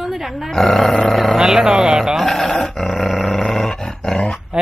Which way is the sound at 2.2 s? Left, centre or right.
Centre.